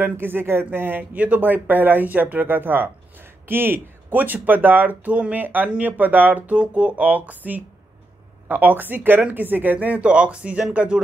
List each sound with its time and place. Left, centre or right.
0.0 s speech: right